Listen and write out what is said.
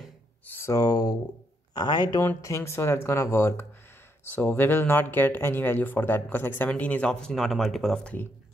So I don't think so that's gonna work. So we will not get any value for that because like 17 is obviously not a multiple of 3.